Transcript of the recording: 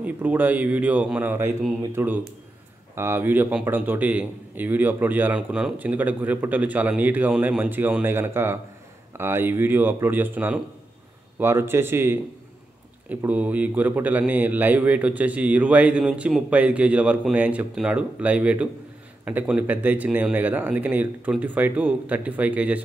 ఇప్పుడు కూడా ఈ వీడియో మన రైతు మిత్రుడు ఆ వీడియో పంపడంతో ఈ వీడియో అప్లోడ్ చేయాలనుకున్నాను. ఎందుకంటే గొర్రె పొట్టేలు చాలా నీట్గా ఉన్నాయి, మంచిగా ఉన్నాయి కనుక ఈ వీడియో అప్లోడ్ చేస్తున్నాను. వారు వచ్చేసి ఇప్పుడు ఈ గొర్రె పొట్టేలన్నీ లైవ్ వెయిట్ వచ్చేసి 25 నుంచి 35 కేజీల వరకు ఉన్నాయని చెప్తున్నాడు. లైవ్ వెయిట్ అంటే కొన్ని పెద్ద చిన్నవి ఉన్నాయి కదా, అందుకని 25 to 35 kgs.